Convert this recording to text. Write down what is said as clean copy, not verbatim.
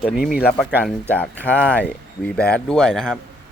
ตัวนี้มีรับประกันจากค่าย v b a d ด้วยนะครับ